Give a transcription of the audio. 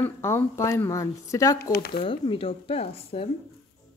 Անպայման։ Սրա կոդը, մի րոպե ասեմ։